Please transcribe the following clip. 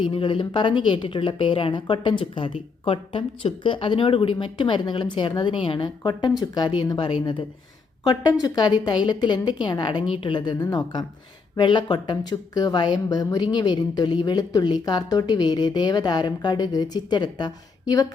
സീനുകളിലും പറഞ്ഞു കേട്ടിട്ടുള്ള പേരാണ് കൊട്ടം ചുക്കാദി. കൊട്ടം, ചുക്ക്, അതിനോടുകൂടി മറ്റു മരുന്നുകളും ചേർന്നതിനെയാണ് കൊട്ടം ചുക്കാദി എന്ന് പറയുന്നത്. കൊട്ടം ചുക്കാദി തൈലത്തിൽ എന്തൊക്കെയാണ് അടങ്ങിയിട്ടുള്ളതെന്ന് നോക്കാം. വെള്ളക്കൊട്ടം, ചുക്ക്, വയമ്പ്, മുരിങ്ങ വേരിൻതൊലി, വെളുത്തുള്ളി, കാർത്തോട്ടി വേര്, ദേവതാരം, കടുക്, ചിറ്റരത്ത ഇവ.